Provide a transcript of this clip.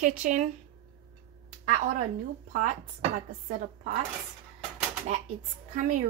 Kitchen. I ordered a new pot, like a set of pots that it's coming.